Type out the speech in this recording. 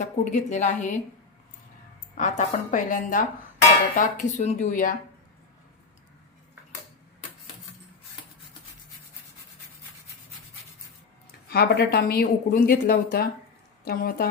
कूट घेतलेला आहे. आता आपण पहिल्यांदा बटाटा खिसून घेऊया. हा बटाटा मी उकडून घेतला होता, त्यामुळे आता.